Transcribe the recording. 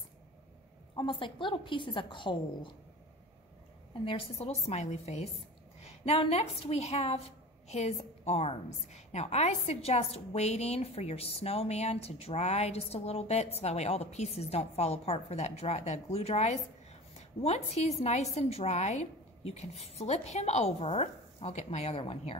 Almost like little pieces of coal. And there's his little smiley face. Now next we have his arms. Now I suggest waiting for your snowman to dry just a little bit so that way all the pieces don't fall apart for that glue dries. Once he's nice and dry, you can flip him over. I'll get my other one here.